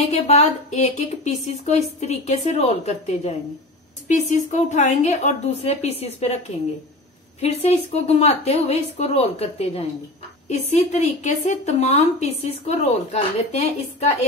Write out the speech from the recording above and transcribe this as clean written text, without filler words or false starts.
के बाद एक एक पीसीस को इस तरीके से रोल करते जाएंगे। इस पीसीस को उठाएंगे और दूसरे पीसीस पे रखेंगे, फिर से इसको घुमाते हुए इसको रोल करते जाएंगे। इसी तरीके से तमाम पीसीस को रोल कर लेते हैं। इसका।